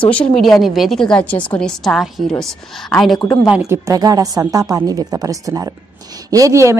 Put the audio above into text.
Social మీడియాని వేదికగా చేసుకుని స్టార్ హీరోస్ ఆయన కుటుంబానికి ప్రగాఢ సంతాపాన్ని వ్యక్తపరుస్తున్నారు. ఏది.